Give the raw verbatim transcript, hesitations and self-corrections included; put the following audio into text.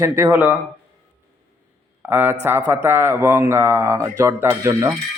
মেশিনটি হলো চা পাতা এবং জর্দার জন্য।